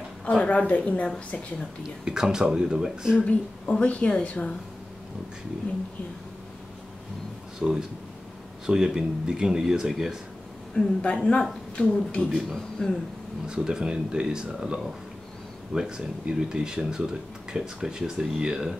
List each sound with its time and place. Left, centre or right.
0.2 s a woman's voice: left
1.8 s speech: centre
3.2 s a woman's voice: left
7.5 s speech: centre
10.7 s a woman's voice: centre
12.4 s speech: centre
13.5 s speech: centre